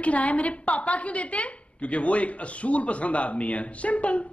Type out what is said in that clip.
किराया मेरे पापा क्यों देते हैं? क्योंकि वो एक असूल पसंद आदमी है। सिंपल।